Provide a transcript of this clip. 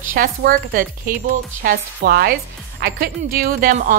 Chest work, the cable chest flies. I couldn't do them on